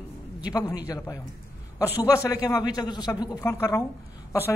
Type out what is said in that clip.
दीपक भी नहीं जला पाया हूँ। और सुबह से लेकर मैं अभी तक तो सभी को फोन कर रहा हूँ और सभी।